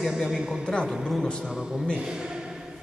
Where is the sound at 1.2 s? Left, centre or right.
Centre.